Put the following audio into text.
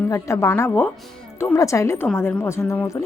ফিঙ্গারটা বানাবো। তোমরা চাইলে তোমাদের পছন্দ মতনই।